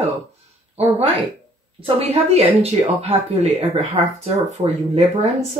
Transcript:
All right. So we have the energy of happily ever after for you Librans.